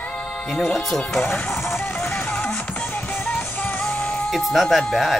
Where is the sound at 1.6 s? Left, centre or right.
Left.